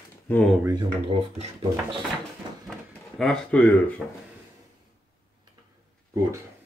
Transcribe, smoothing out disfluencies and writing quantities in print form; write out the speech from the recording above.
Oh, bin ich aber drauf gespannt. Ach du Hilfe. Gut.